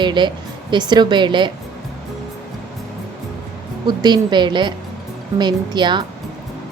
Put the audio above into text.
ಬೇಳೆ, ಹೆಸರುಬೇಳೆ, ಉದ್ದಿನಬೇಳೆ, ಮೆಂತ್ಯ.